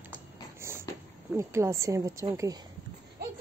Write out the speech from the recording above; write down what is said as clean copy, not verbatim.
क्लासें हैं बच्चों की।